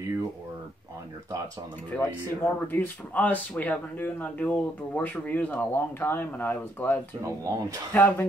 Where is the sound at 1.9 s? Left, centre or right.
Centre.